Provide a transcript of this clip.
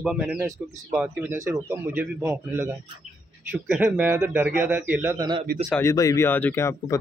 मैंने ना इसको किसी बात की वजह से रोका, मुझे भी भौंकने लगा। शुक्र है मैं तो डर गया था, अकेला था ना। अभी तो साजिद भाई भी आ चुके हैं, आपको पता।